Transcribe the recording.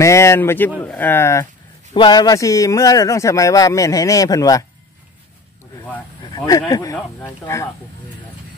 แม่นบ่จิบ ว่าสิเมื่อแล้วน้องสมัยว่าแม่นให้แน่เพิ่นว่า อ๋อ อยู่ในพุ่นเนาะ ในตลาด